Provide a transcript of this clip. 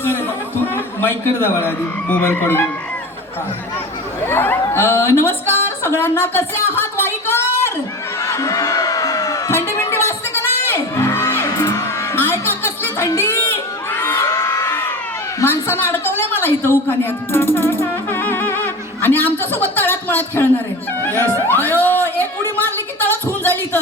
तू mic कडे जा बाळा, आधी मोबाईल काढून. हा. नमस्कार सगळ्यांना, कसे आहात वाईकर? थंडी बिंडी वाजते का नाही? आहे का कसली थंडी? माणसानं अडकवलंय मला इथं उखाण्यात आणि आमच्यासोबत तळ्यात मळ्यात खेळणार आहे. Yes. अयो, एक उडी मारली की तळच होऊन जाईल इथं.